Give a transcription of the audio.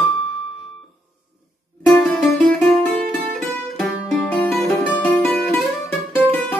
(no speech)